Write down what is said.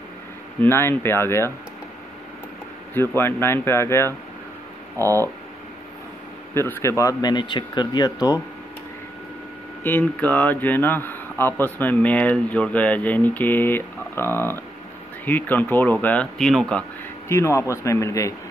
9 पे आ गया, 0.9 पे आ गया। और फिर उसके बाद मैंने चेक कर दिया तो इनका जो है ना आपस में मेल जुड़ गया, यानी कि हीट कंट्रोल हो गया तीनों का, तीनों आपस में मिल गए।